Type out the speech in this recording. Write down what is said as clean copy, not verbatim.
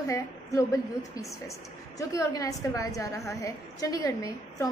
है global youth peace fest, जो कि ऑर्गेनाइज करवाया जा रहा है चंडीगढ़ में फ्रॉम।